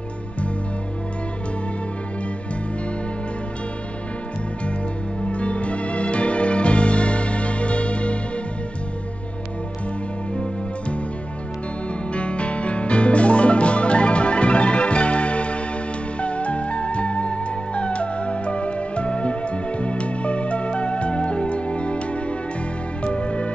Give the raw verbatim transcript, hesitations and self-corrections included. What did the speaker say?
(no speech)